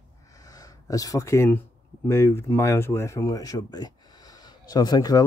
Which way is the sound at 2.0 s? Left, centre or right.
Centre.